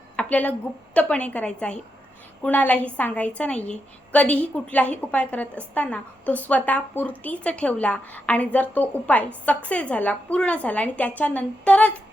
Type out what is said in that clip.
आपल्याला गुप्तपणे करायचा आहे, कुणालाही सांगायचं नाही आहे. कधीही कुठलाही उपाय करत असताना तो स्वतःपुरतीच ठेवला आणि जर तो उपाय सक्सेस झाला, पूर्ण झाला आणि त्याच्यानंतरच.